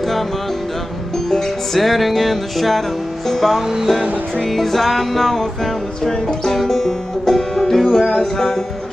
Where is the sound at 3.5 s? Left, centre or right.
Centre.